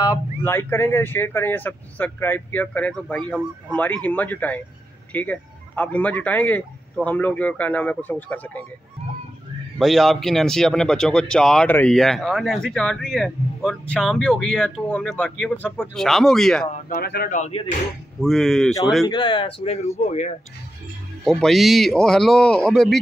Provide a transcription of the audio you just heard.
आप लाइक करेंगे, शेयर करेंगे, सब्सक्राइब किया करें तो भाई हम हमारी हिम्मत जुटाएं, ठीक है। आप हिम्मत जुटाएंगे तो हम लोग जो क्या नाम है कुछ ना कुछ कर सकेंगे। भाई आपकी नैन्सी अपने बच्चों को चाट रही है। हाँ नैन्सी चाट रही है और शाम भी हो गई है तो हमने बाकी को सब कुछ शाम हो गई है, हाँ, दाना शाना डाल दिया। देखो सूरज निकला है, सूरज ग़ुरूब हो गया है। ओ भाई, ओ हेलो, ओ बेबी।